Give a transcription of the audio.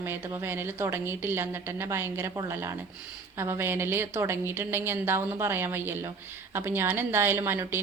സമയത്ത്. അപ്പോൾ വേനൽ തുടങ്ങിയിട്ടില്ല, എന്നിട്ട് തന്നെ ഭയങ്കര പൊള്ളലാണ്. അപ്പോൾ വേനൽ തുടങ്ങിയിട്ടുണ്ടെങ്കിൽ എന്താവുമെന്ന് പറയാൻ വയ്യല്ലോ. അപ്പോൾ ഞാൻ എന്തായാലും അനുട്ടീനെ